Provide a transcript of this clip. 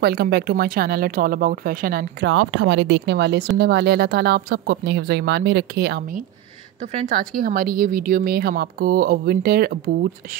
Welcome back to my channel, it's all about fashion and craft. हमारे देखने वाले सुनने वाले अल्लाह ताला आप सबको अपने हिफ्ज़ ईमान में रखे, आमीन। तो फ्रेंड्स, आज की हमारी ये वीडियो में हम आपको विंटर बूट्स,